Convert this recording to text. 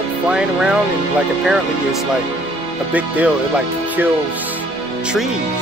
Flying around, and like apparently it's like a big deal. It like kills trees.